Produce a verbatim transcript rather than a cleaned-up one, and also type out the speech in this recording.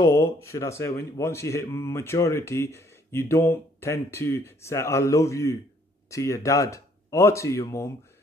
Should I say, when once you hit maturity, you don't tend to say I love you to your dad or to your mum.